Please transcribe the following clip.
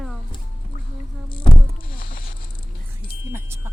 Ben bunu koydum ya.